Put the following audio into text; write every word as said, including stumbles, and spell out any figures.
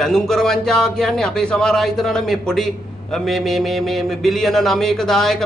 බැඳුම්කර වංචාව කියන්නේ අපේ සමහර අය හිතනවා නම් මේ පොඩි මේ මේ මේ මේ මේ බිලියන නවයක දහයක.